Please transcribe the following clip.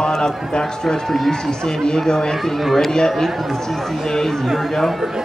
On up the backstretch for UC San Diego, Anthony Heredia, 8th in the CCAAs a year ago.